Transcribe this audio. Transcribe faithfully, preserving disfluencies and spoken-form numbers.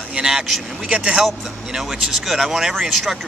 in action, and we get to help them, you know, which is good. I want every instructor